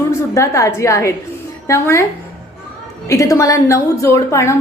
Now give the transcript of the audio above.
सुद्धा ताजी आहेत. त्यामुळे इथे तुम्हाला 9 जोड पानं.